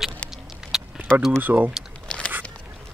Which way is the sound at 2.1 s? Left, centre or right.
Centre.